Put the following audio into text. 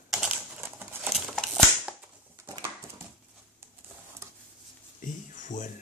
Et voilà.